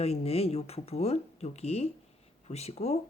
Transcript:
있는 이 부분 여기 보시고.